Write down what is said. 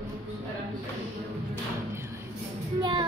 No.